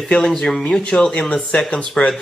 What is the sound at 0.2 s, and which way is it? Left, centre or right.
Speech, centre.